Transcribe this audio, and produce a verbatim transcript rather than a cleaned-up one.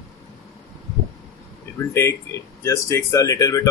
It will take, it just takes a little bit.